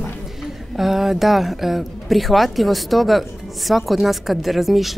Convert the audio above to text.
Da, prihvatljivost toga, svako od nas kad razmišlja